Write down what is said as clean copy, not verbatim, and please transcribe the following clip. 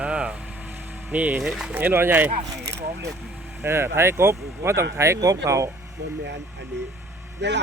นี่เห็นว่าใหญ่ เออไถกบมันต้องไถกบเขา บ่แม่นอันนี้เวลา